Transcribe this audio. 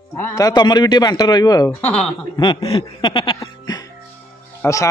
ତା ତମର ବି ଟିକେ ବାଣ୍ଟ ରହିବ ଆଉ। ଆଉ।